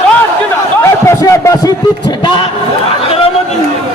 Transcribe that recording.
এই বসিরহাটবাসী দিচ্ছে ডাক।